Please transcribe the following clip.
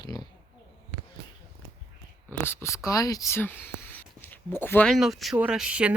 Ну, розпускаються. Буквально вчора ще не.